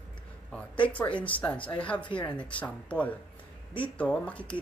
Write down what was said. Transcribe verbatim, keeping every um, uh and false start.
Oh, take for instance, I have here an example. Dito, makikita